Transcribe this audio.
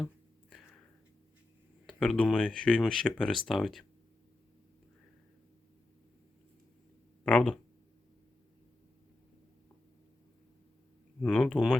Тепер думає, що йому ще переставить. Правда? Ну, думай.